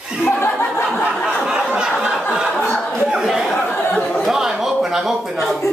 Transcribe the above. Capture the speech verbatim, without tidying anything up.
No, I'm open, I'm open. Um,